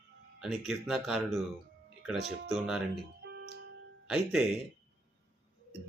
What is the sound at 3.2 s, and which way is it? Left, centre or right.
Music, right.